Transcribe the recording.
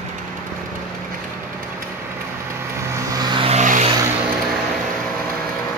(no speech)